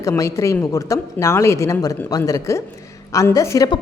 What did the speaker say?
மைத்ரேய முகூர்த்தம் நாளைய தினம் வந்திருக்கு. அந்த சிறப்பு.